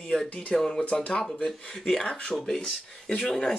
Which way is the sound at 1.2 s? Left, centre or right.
Centre.